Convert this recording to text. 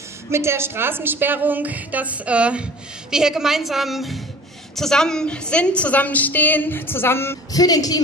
Mit der Straßensperrung, dass wir hier gemeinsam zusammen sind, zusammen stehen, zusammen für den Klima.